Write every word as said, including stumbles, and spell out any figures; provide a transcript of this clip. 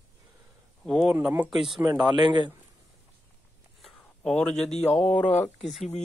वो नमक इसमें डालेंगे। और यदि और किसी भी।